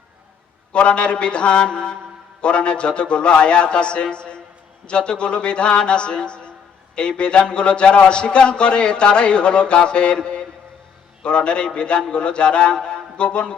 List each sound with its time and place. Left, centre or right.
0.7 s a man's voice: left